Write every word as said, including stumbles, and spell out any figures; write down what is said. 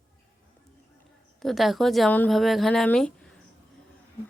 তো দেখো যেমনভাবে এখানে আমি।